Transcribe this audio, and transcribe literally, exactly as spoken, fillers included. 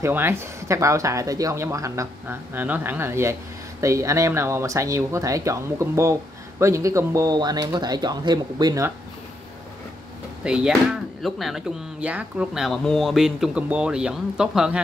Theo máy chắc bao xài thôi chứ không dám bảo hành đâu. À, nói thẳng là như vậy. Thì anh em nào mà xài nhiều có thể chọn mua combo. Với những cái combo anh em có thể chọn thêm một cục pin nữa. Thì giá lúc nào nói chung giá lúc nào mà mua pin chung combo thì vẫn tốt hơn ha.